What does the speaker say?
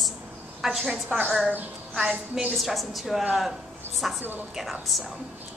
I've made this dress into a sassy little get-up, so.